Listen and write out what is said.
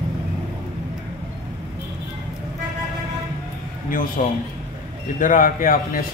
New song, इधर आके आपने।